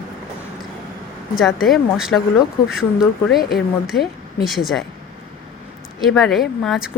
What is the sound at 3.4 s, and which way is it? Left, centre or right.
Speech, left.